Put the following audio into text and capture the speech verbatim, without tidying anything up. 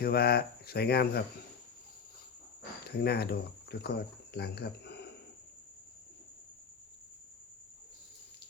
ถือว่าสวยงามครับ ทั้งหน้าดอกแล้วก็หลังครับ